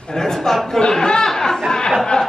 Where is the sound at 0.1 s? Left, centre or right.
Centre.